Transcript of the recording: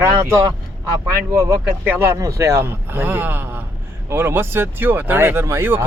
આ તો આ પાંડવો વખત પહેલાનું છે આમ મંદિર. હા, ઓલો મત્સ્ય થયો તરણેતરમાં એ વખત.